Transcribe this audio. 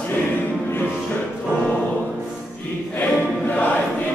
Himmlische Tor, die Engelein, die